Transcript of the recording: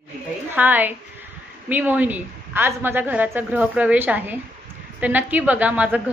हाय, मी मोहिनी. आज माझ्या घराचा गृहप्रवेश आहे, तर नक्की बघा माझं घर.